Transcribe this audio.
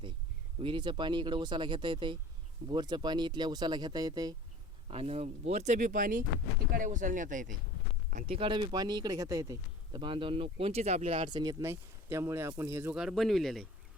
विहिरीचं पाणी इकडं उसाला घेता येतं आहे, बोरचं पाणी इथल्या उसाला घेता येतं आहे आणि बोरचं बी पाणी तिकडे उसाला नेता येते आणि तिकडं बी पाणी इकडे घेता येते. तर बांधवांनो, कोणचीच आपल्याला अडचण येत नाही, त्यामुळे आपण हे जुगाड बनविलेलं आहे.